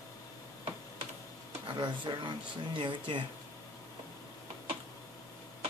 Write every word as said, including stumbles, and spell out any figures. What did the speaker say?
Развернуться негде.